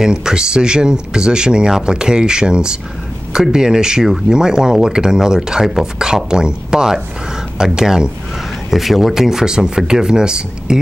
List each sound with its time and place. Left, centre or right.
0.0 s speech: centre